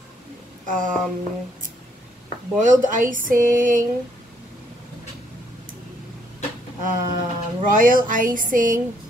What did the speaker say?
Boiled icing, royal icing.